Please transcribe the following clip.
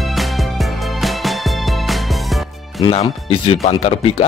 6. Isuzu Panther Pickup.